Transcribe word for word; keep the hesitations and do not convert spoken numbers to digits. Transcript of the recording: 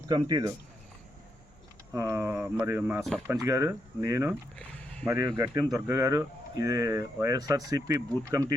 కమిటీలు ఆ, మరి మా సర్పంచ్ గారు, నేను మరియు గట్టిం దుర్గ గారు, ఇది వైఎస్ఆర్సిపి బూత్ కమిటీ.